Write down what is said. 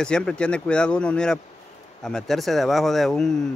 Siempre tiene cuidado uno no ir a meterse debajo de un